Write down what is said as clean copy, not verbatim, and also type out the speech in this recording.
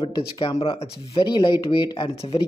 Vintage camera. It's very lightweight and it's a very